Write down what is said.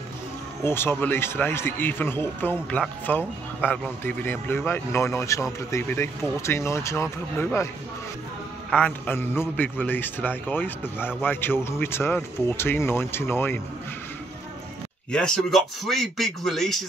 Also released today is the Ethan Hawke film Black Phone, available on DVD and Blu-ray, $9.99 for the DVD, $14.99 for the Blu-ray. And another big release today, guys, The Railway Children Return, $14.99. Yeah, so we've got three big releases.